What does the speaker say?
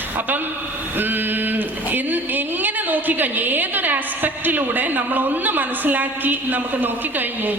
അപ്പം എങ്ങനെ നോക്കിക്കഴിഞ്ഞാൽ, ഏതൊരു ആസ്പെക്റ്റിലൂടെ നമ്മളൊന്ന് മനസ്സിലാക്കി നമുക്ക് നോക്കിക്കഴിഞ്ഞു.